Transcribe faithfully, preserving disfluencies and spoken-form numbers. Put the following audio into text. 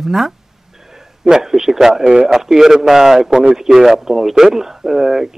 Ναι, φυσικά. Ε, αυτή η έρευνα εκπονήθηκε από τον ΟΣΔΕΛ ε,